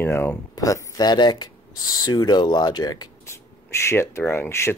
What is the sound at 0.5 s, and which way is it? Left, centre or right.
Speech, left.